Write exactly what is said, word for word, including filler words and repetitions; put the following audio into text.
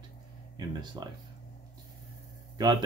in this life. God,